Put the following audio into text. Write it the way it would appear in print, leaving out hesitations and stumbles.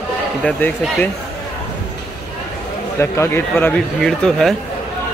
इधर देख सकते हैं धक्का गेट पर अभी भीड़ तो है।